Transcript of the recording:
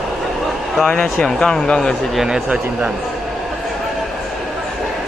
到现在香港就是列车进站。